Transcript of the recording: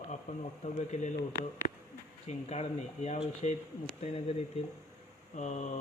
आपण वक्तव्य केलेलं होतं चिंकाडणे याविषयी मुक्ताईनगर येथील.